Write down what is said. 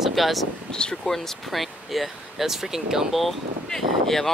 What's up, guys? Just recording this prank. Yeah, that's freaking gumball. Yeah, but